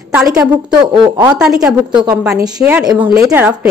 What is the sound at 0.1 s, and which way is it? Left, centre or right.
Speech, centre.